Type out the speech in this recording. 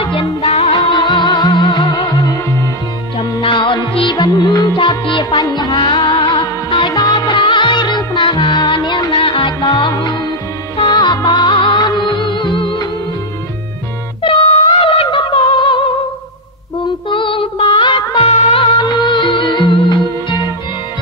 ចិន្តាចំណោនជីវិតចោទជាបញ្ហា ហើយដល់ក្រោយរឿងស្នេហានាងណាអាចបងសាបាន ស្រឡាញ់ដំបងបួងសួងស្បាក្បាន។